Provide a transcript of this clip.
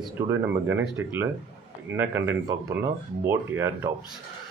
Today நம்ம கணேஷ் டெக்கில் என்ன content பார்க்க போறோம்னா போட் ஏர் டாப்ஸ்.